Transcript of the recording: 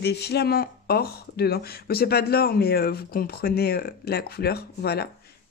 Des filaments or dedans. Bon, c'est pas de l'or, mais vous comprenez la couleur, voilà.